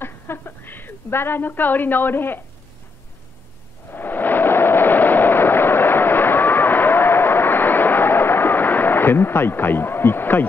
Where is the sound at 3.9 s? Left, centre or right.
Left.